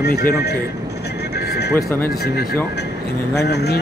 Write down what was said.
Me dijeron que supuestamente se inició en el año